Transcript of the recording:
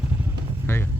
Hei.